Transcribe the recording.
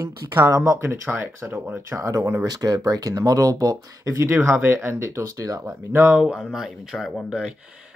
You can. I'm not going to try it because I don't want to try. I don't want to risk breaking the model. But if you do have it and it does do that, let me know. I might even try it one day.